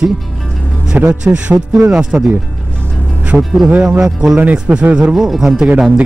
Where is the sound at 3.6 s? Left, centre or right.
Right.